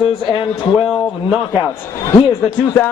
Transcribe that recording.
And 12 knockouts. He is the 2000.